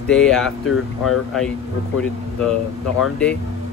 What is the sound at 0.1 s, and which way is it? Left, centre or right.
Speech, centre.